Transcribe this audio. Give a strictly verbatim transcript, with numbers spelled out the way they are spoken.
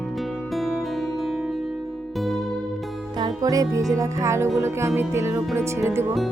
তারপরে ভেজে রাখা আলুগুলোকে আমি তেলের ওপরে ছেড়ে দেব।